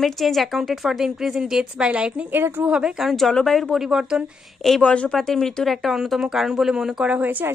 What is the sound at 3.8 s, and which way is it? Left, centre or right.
Speech, centre.